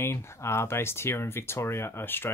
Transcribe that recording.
Based here in Victoria, Australia.